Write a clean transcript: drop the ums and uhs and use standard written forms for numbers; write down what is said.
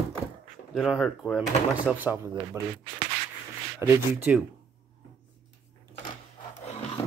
Do not hurt, Corey. I'm hitting myself south of there, buddy. I did you too.